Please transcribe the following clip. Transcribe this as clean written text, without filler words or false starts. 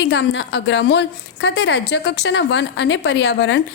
ગામના અગ્રમોલ ખાતે રાજ્યકક્ષાના વન અને પર્યાવરણ.